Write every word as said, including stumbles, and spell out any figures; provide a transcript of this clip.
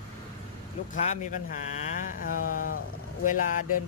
ลูกค้ามีปัญหาเอ่อเวลาเดิน